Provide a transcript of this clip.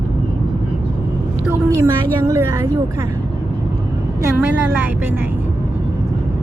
ทุ่งหิมะยังเหลืออยู่ค่ะ ยังไม่ละลายไปไหน